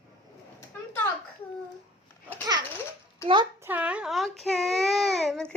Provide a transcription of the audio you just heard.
คำตอบคือรถถัง รถถังโอเค มันคือ